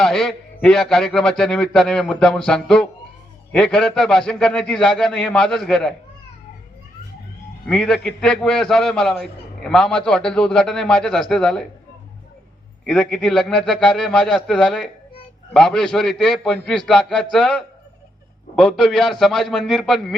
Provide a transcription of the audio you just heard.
आहे. हे या कार्यक्रमाच्या निमित्ताने मी मुद्दामून सांगतो. हे खरं तर भाषण करण्याची जागा नाही, हे माझंच घर आहे. मी इथं कित्येक वेळेस आलोय, मला माहिती. मामाचं हॉटेलचं उद्घाटन हे माझ्याच हस्ते झालंय. इथं किती लग्नाचं कार्य माझ्या हस्ते झालंय. बाभळेश्वर इथे 25 लाखाचं बौद्ध विहार समाज मंदिर पण मी.